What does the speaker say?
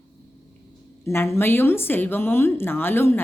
நன்மையும் செல்வமும் நாளும்.